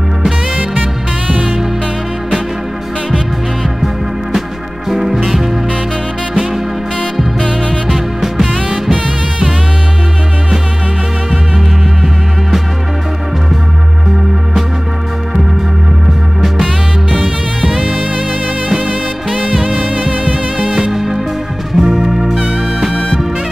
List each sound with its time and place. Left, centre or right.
1.2 s music: right
4.8 s music: centre
7.9 s music: centre
11.2 s music: centre
16.3 s music: centre
17.1 s music: right
20.1 s music: right
20.9 s music: centre